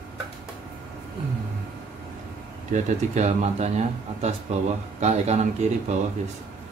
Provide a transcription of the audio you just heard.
Dia ada tiga matanya, atas, bawah, kanan, kiri, bawah guys.